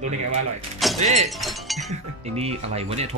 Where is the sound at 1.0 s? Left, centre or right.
Centre.